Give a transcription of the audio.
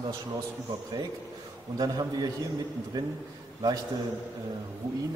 Das Schloss überprägt. Und dann haben wir hier mittendrin leichte Ruinen.